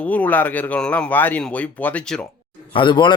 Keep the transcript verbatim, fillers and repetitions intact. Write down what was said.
ஊர் உள்ளார இருக்கிறவங்களாம் வாரின்னு போய் புதைச்சிரும். அதுபோல்.